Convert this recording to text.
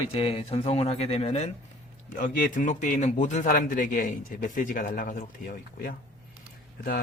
이제 전송을 하게 되면은 여기에 등록되어 있는 모든 사람들에게 이제 메시지가 날아가도록 되어 있고요. 그